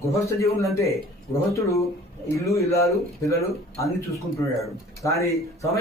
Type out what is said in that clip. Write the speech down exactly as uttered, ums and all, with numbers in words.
గృహస్థ జీవనం అంతే. గృహస్థుడు ఇల్లు, ఇల్లాలు, పిల్లలు అన్ని చూసుకుంటున్నాడు. కానీ సమయం.